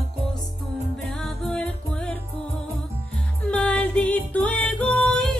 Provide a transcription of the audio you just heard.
Acostumbrado el cuerpo, maldito egoísmo.